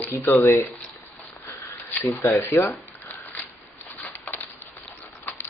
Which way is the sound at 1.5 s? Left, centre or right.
Left.